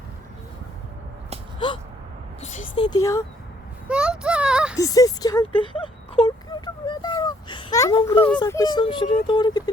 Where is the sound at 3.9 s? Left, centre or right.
Centre.